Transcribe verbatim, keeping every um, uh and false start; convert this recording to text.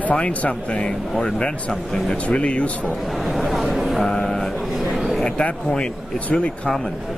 Find something or invent something that's really useful. Uh, at that point, it's really common.